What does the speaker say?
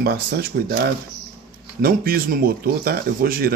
Bastante cuidado. Não piso no motor, tá? Eu vou girando.